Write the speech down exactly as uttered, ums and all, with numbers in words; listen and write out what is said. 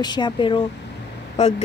Siya pero pag.